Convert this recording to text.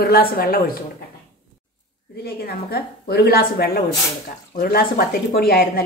ഒരു ഗ്ലാസ് വെള്ളം ഒഴിച്ചു കൊടുക്കട്ടെ. ഇതിലേക്ക് നമുക്ക് ഒരു ഗ്ലാസ് വെള്ളം ഒഴിച്ചു കൊടുക്കാം. ഒരു ഗ്ലാസ് പത്തിരിപ്പൊടി ആയിരുന്നല്ലോ.